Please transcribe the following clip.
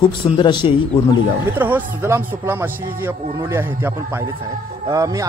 खूप सुंदर अशी ही उर्नोली गाव. मित्र हो, सुजलाम सुफलाम अशी जी उर्नोली आहे ती आपण पाहिलीच आहे. मी.